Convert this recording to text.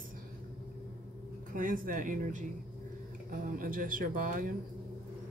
Cleanse that energy. Adjust your volume.